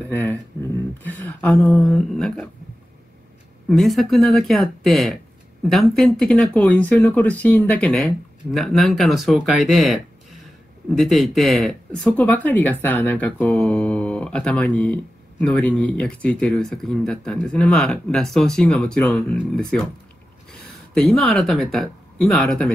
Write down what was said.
ね。うん。なんか、名作なだけあって、断片的なこう印象に残るシーンだけね、なんかの紹介で出ていて、そこばかりがさ、なんかこう、頭に、脳裏に焼き付いてる作品だったんですね。まあ、ラストシーンはもちろんですよ。で、今改め